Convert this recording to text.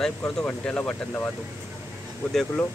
Subscribe कर दो, घंटे वाला बटन दबा दो, वो देख लो।